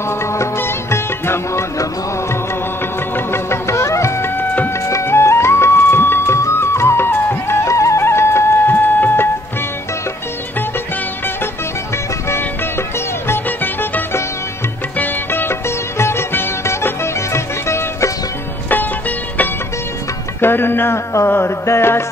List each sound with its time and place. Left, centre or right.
0.3 s music: left
3.3 s music: left
8.8 s a sound: left
13.3 s music: left
18.7 s music: left